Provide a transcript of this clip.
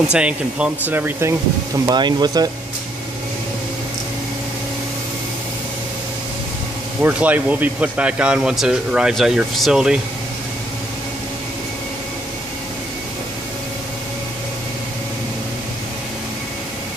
Tank and pumps and everything combined with it. Worklight will be put back on once it arrives at your facility.